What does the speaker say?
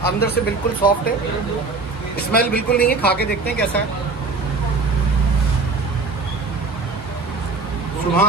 अंदर से बिल्कुल सॉफ्ट है, स्मेल बिल्कुल नहीं है। खा के देखते हैं कैसा है। सुबह।